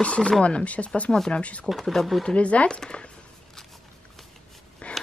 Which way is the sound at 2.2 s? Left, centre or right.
Left.